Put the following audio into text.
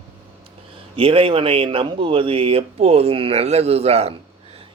இறைவனை நம்புவது எப்போதும் நல்லதுதான்.